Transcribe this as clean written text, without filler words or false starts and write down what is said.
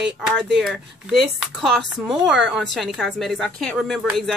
They are there. This costs more on Shany Cosmetics. I can't remember exactly.